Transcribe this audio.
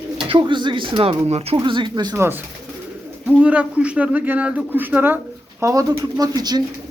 Çok hızlı gitsin abi bunlar. Çok hızlı gitmesi lazım. Bu Irak kuşlarını genelde kuşlara havada tutmak için.